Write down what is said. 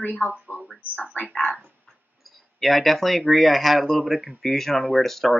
Helpful with stuff like that. Yeah, I definitely agree. I had a little bit of confusion on where to start.